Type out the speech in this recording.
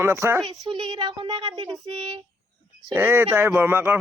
চুলিকেইটা কোনে কাটি দিছি? এই তাইৰ বৰমাকৰ।